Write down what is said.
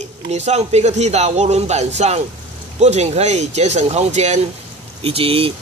你上 Big T 的涡轮板上，不仅可以节省空间，以及。